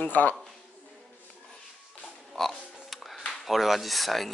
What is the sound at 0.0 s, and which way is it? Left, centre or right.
Speech, left.